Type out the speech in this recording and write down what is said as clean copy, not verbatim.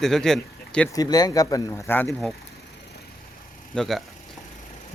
แต่สดชื่น 70 แรงกับอัน 36 แล้วก็